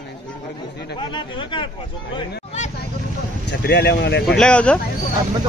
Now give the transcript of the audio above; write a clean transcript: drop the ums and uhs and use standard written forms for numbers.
छत्री आल्या मला. कुठल्या गावचं?